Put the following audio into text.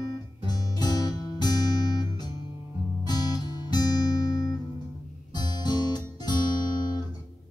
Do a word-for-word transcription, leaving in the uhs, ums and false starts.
(no speech)